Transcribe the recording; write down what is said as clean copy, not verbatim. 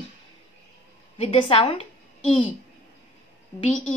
With the sound E. B-E.